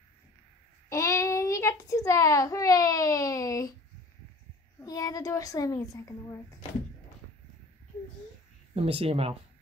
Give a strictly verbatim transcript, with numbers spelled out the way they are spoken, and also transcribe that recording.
And you got the tooth out! Hooray! Yeah, the door slamming is not gonna work. Let me see your mouth.